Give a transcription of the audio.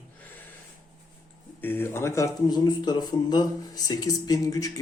Anakartımızın üst tarafında 8 pin güç.